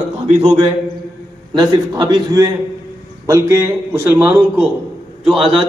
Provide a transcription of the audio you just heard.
काबिज़ हो गए। न सिर्फ काबिज़ हुए बल्कि मुसलमानों को जो आज़ादी।